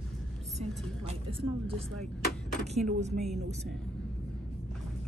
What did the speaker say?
Scented. Like, it smells just like the candle was made, no scent.